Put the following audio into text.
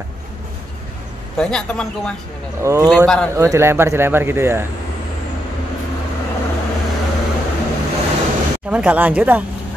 Banyak temanku, Mas. Oh, dilempar, oh, dilempar, dilempar gitu ya. Cuman gak lanjut ah.